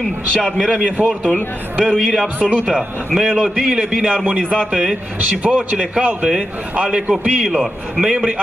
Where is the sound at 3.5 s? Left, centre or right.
Right.